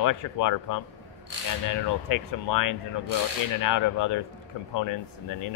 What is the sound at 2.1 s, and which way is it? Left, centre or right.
Speech, left.